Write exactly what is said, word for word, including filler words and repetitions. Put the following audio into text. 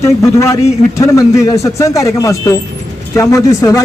प्रत्येक बुधवारी विठ्ठल मंदिर सत्संग कार्यक्रम असतो, त्यामध्ये सहभागी.